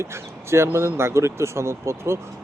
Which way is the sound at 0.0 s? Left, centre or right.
Right.